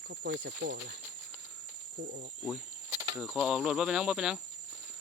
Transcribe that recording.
เขาปล่อยสปอร์ล่ะ คู่ออก อุ้ย เออ คอออกโลด บ่เป็นหยัง บ่เป็นหยัง